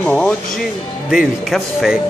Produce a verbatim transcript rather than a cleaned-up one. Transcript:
Oggi del caffè.